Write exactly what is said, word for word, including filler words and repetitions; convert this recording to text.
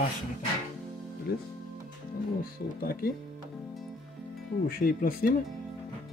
Beleza? Então, vou soltar aqui. Puxei pra cima.